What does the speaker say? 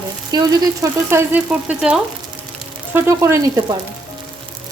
কেউ যদি ছোট সাইজে করতে চাও ছোট করে নিতে পারো।